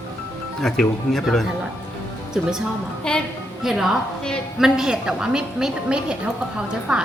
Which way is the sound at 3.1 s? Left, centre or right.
Centre.